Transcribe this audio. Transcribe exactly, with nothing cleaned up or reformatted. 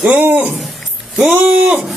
어, 어.